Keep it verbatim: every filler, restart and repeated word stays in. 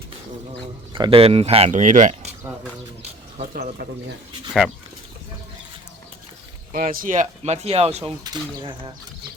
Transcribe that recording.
เขาเดินผ่านตรงนี้ด้วย เขาจอดรถไปตรงนี้ ครับ มาเชียร์มาเที่ยวชมฟรีนะฮะ